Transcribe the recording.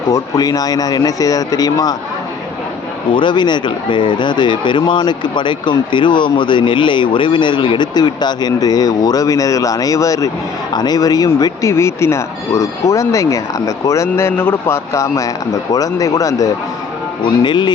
கோட்புலி நாயனார் என்ன செய்தார் தெரியுமா? உறவினர்கள், அதாவது பெருமானுக்கு படைக்கும் திருவமுது நெல்லை உறவினர்கள் எடுத்து விட்டார்கள் என்று உறவினர்கள் அனைவரையும் வெட்டி வீழ்த்தினார். ஒரு குழந்தைங்க, அந்த குழந்தைன்னு கூட பார்க்காம அந்த குழந்தை கூட அந்த நெல்.